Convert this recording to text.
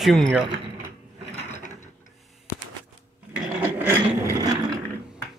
Jr.